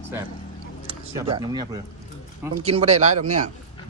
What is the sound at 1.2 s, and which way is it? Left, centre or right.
Speech, centre.